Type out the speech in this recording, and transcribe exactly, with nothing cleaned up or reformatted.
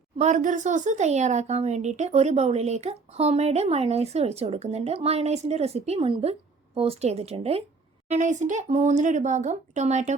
Burger sauce തയ്യാറാക്കാൻ വേണ്ടിയിട്ട് ഒരു ബൗളിലേക്ക് home made mayonnaise ഒഴിച്ചു കൊടുക്കുന്നുണ്ട്. മയണൈസിന്റെ റെസിപ്പി മുൻപ് പോസ്റ്റ് ചെയ്തിട്ടുണ്ട്. മയണൈസിന്റെ മൂന്നിലൊരു ഭാഗം ടൊമാറ്റോ.